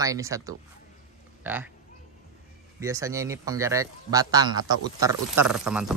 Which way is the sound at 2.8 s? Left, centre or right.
Centre.